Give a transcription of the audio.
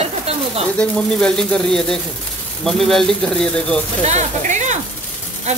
खत्म होगा। ये देख मम्मी वेल्डिंग कर रही है, देख मम्मी वेल्डिंग कर रही है, देखो। पकड़ेगा।